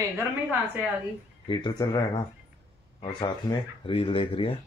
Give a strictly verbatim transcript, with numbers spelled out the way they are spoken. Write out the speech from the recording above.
गर्मी कहाँ से आ गई? हीटर चल रहा है ना, और साथ में रील देख रही है।